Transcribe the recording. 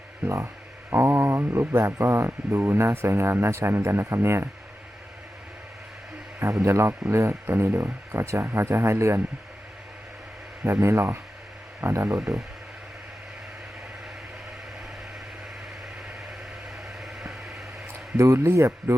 เหรอ อ๋อ รูปแบบก็ดูน่าสวยงาม น่าใช้เหมือนกันนะครับเนี่ย ผมจะลอกเลือกตัวนี้ดู เขาจะให้เลื่อน แบบนี้เหรอ ดาวน์โหลดดู ดูเรียบดู